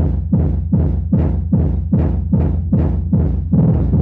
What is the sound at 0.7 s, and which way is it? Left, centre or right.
Music, right.